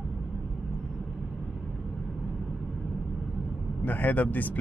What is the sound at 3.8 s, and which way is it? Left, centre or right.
Speech, left.